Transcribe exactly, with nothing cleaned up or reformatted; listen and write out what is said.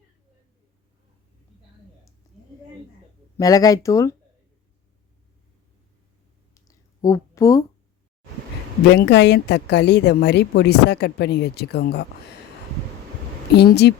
மிளகாய்த்தூள், உப்பு, வெங்காயம், தக்காளி இதை மாதிரி பொடிசாக கட் பண்ணி வச்சுக்கோங்க. இஞ்சி.